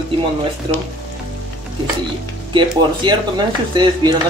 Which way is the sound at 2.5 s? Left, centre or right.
Centre.